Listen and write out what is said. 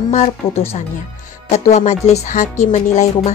Amar putusannya. Ketua Majelis Hakim menilai rumah